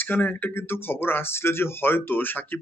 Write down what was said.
এখানে একটা কিন্তু খবর আসছিল যে হয়তো শাকিব।